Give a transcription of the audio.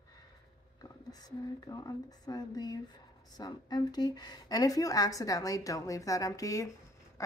Go on this side, go on this side, leave some empty. And if you accidentally don't leave that empty,